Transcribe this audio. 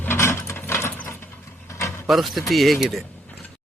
ಪರಿಸ್ಥಿತಿ ಹೇಗಿದೆ?